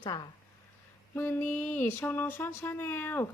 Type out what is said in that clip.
จ้า มื้อนี้ช่องน้องช่อน Channel